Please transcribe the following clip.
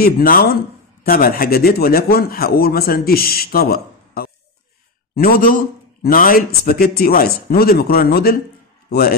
Noun تبع الحاجة ديت، وليكن هقول مثلا dish طبق. Noodle، Nile، spaghetti، rice. Noodle مكرونه نودل.